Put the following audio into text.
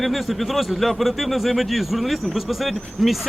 Керівництво підрозділу для оперативної взаємодії з журналістом безпосередньо в місцях.